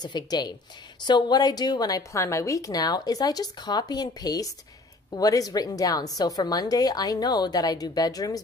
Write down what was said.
Day. So what I do when I plan my week now is I just copy and paste what is written down. So for Monday, I know that I do bedrooms,